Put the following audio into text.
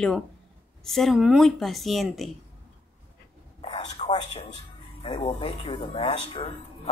Ser muy paciente. Ask questions, and it will make you the master.